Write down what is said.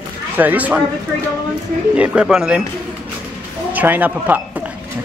So this one? Grab a $3 one, sweetie? Yeah, grab one of them. Train up a pup.